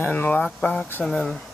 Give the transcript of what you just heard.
And the lockbox, and then